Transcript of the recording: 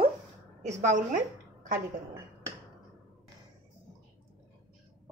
इस बाउल में खाली करूँगी।